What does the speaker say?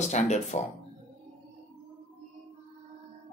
Standard form.